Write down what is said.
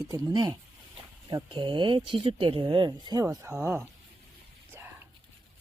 때문에 이렇게 지주대를 세워서 자,